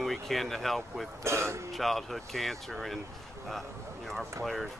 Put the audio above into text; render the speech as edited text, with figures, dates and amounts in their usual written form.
We can to help with childhood cancer, and our players.